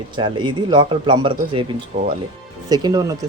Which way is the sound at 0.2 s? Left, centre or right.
Centre.